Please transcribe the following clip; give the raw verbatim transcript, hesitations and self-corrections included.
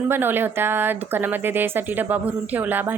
बनवल्या होत्या. दुकानामध्ये द्यायसाठी डबा भरून ठेवला.